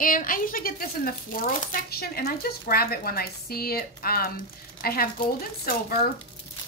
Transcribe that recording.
And I usually get this in the floral section, and I just grab it when I see it. I have gold and silver.